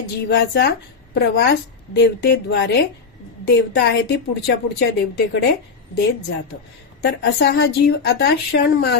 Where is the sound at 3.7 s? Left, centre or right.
Left.